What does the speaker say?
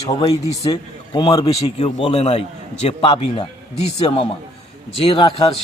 সবাই দিছে, কমার বেশি কেউ বলে নাই যে পাবি না, দিছে মামা। যে রাখার।